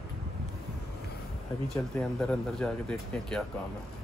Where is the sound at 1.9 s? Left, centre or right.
Centre.